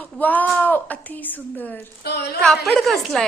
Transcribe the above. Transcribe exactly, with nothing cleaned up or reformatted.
Wow, अति सुंदर. कापड कसलाय?